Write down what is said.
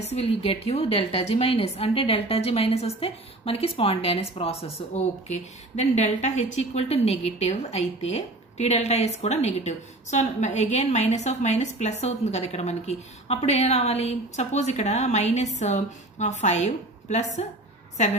Will get you delta G minus. అంటే delta G minus వస్తే మనకి spontaneous process. Okay, then delta H equal to negative అయితే T delta S కూడా negative. So again minus of minus plus అవుతుంది కదా ఇక్కడ మనకి. అప్పుడు ఏం రావాలి? సపోజ్ ఇక్కడ -5 + 7.